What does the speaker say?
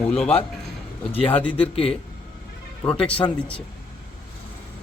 মৌলবাদ জেহাদিদেরকে প্রোটেকশান দিচ্ছে।